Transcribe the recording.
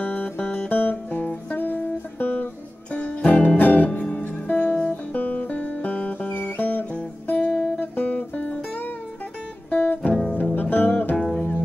(no speech)